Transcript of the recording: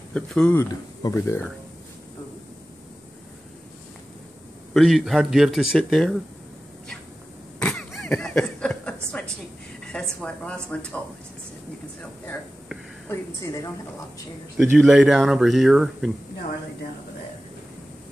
The food over there. What do you? How do you have to sit there? Yeah. That's what Rosalind told me. She said, you can sit over there. Well, you can see they don't have a lot of chairs. Did you lay down over here? No, I laid down over there.